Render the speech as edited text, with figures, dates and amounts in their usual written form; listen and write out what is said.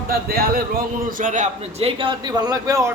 দেয়ালের রং অনুসারে আপনি যেই কালারটি ভালো লাগবে।